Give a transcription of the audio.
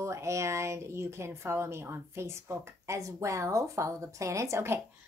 And you can follow me on Facebook as well. Follow the planets. Okay.